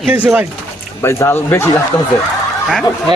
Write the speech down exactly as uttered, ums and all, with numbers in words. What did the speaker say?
খেয়েছে ভাই? ভাই, ঝাল বেশি লাগতেছে। হ্যাঁ।